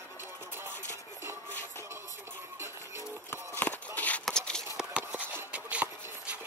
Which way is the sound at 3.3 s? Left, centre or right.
Left.